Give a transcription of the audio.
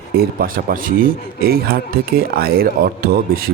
এর পাশাপাশি এই হাট থেকে আয়ের অর্থ বেশি।